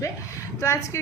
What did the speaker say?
তো আজকে।